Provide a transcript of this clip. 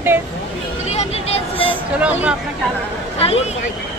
300 days. चलो, अपना अपना ख्याल रखो।